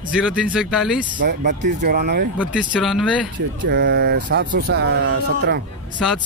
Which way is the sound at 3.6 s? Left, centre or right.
Right.